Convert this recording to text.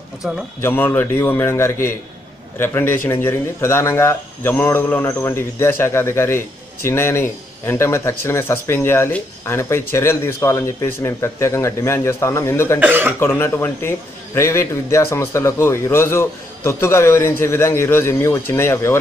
జమ్మూలో DO madam గారికి representation జరిగింది. ప్రధానంగా జమ్మలమడుగులో ఉన్నటువంటి విద్యాశాఖ అధికారి చిన్నయ్యని వెంటనే తక్షణమే సస్పెండ్ చేయాలి, ఆయనపై చర్యలు తీసుకోవాలని చెప్పేసి మేము ప్రత్యేకంగా డిమాండ్ చేస్తా ఉన్నాం. ఎందుకంటే ఇక్కడ ఉన్నటువంటి ప్రైవేట్ విద్యా సంస్థలకు ఈరోజు తొత్తుగా వ్యవహరించే విధంగా ఈరోజు ఎంఈఓ చిన్నయ్య.